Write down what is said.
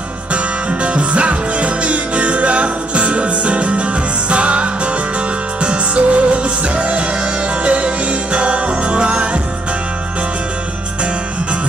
'Cause I can't figure out just what's inside. So say alright.